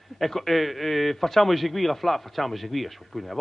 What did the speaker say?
Ecco, facciamo eseguire a Flavio, facciamo eseguire, se poi ne ha.